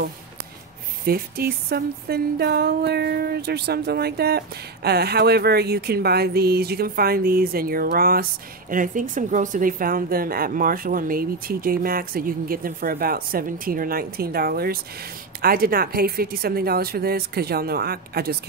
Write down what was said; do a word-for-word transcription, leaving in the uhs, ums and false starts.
fifty something dollars or something like that. Uh, however, you can buy these. You can find these in your Ross, and I think some girls said they found them at Marshall and maybe T J Maxx, that you can get them for about seventeen or nineteen dollars. I did not pay fifty something dollars for this because y'all know I, I just can't.